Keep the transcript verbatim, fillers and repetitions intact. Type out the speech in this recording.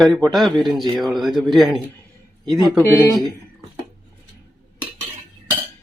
கறி போட்டால் பிரிஞ்சி, அவ்வளோதான். இது பிரியாணி. இது இப்போ பிரிஞ்சி.